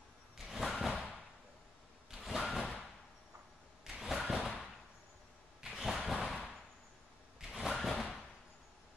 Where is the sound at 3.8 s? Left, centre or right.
Centre.